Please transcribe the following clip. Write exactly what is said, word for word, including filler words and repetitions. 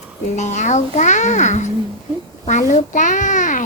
แล้วก็ วาดรูปได้